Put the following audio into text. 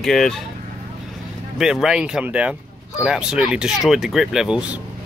Good. Bit of rain come down and absolutely destroyed the grip levels.